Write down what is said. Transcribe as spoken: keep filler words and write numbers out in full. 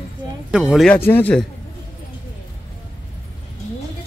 ଭଳିଆ ଚେଞ୍ଜ।